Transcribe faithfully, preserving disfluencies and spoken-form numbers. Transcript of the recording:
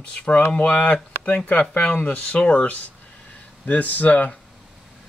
From? Well, I think I found the source. This uh,